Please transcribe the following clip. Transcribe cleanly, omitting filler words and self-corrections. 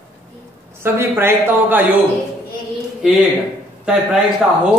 सभी प्रायिकताओं का योग 1, चाहे प्रायिकता हो।